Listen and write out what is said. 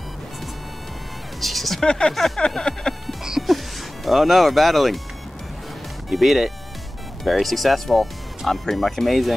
Jesus Christ. Oh no, we're battling. You beat it. Very successful. I'm pretty much amazing.